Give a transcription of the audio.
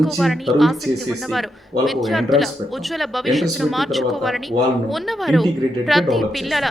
ఆసక్తి ఉన్నవారు విద్యార్థుల ఉజ్వల భవిష్యత్తును మార్చుకోవాలని ఉన్నవారు ప్రతి పిల్లల.